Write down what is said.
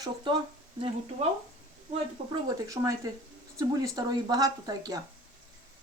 Що хто не готував, можете попробувати, якщо маєте цибулі старої багато, так як я.